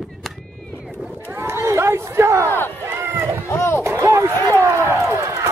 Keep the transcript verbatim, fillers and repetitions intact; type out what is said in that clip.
Nice job! Oh, nice job!